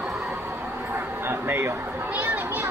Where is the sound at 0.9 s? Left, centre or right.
Right.